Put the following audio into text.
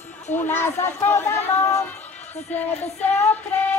Unazad hodamo, sebe se okre.